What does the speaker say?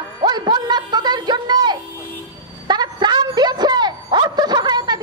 ওই বন্যার্তদের জন্য তারা ত্রাণ দিয়েছে, অর্থ সহায়তা।